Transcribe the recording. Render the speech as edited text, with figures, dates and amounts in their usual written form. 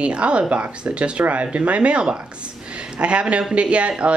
The Olivebox that just arrived in my mailbox. I haven't opened it yet. All